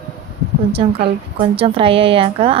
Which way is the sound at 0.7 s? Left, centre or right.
Centre.